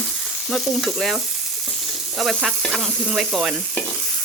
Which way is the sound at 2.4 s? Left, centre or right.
Centre.